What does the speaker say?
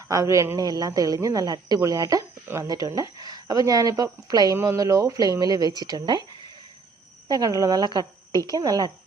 ആ ഒരു എണ്ണയെല്ലാം തെളിഞ്ഞ് നല്ല അടിപൊളിയായിട്ട് വന്നിട്ടുണ്ട്. അപ്പോൾ ഞാനിപ്പോൾ ഫ്ലെയിം ഒന്ന് ലോ ഫ്ലെയിമിൽ വെച്ചിട്ടുണ്ട്. ഞാൻ കണ്ടല്ലോ, നല്ല കട്ടിക്ക് നല്ല.